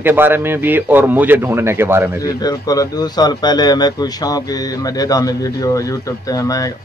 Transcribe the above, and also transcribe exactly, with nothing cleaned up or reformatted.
के बारे में भी और मुझे ढूंढने के बारे में भी। बिल्कुल, दो साल पहले मैं कोई शौक मैं देखा मैं वीडियो यूट्यूब ते मैं।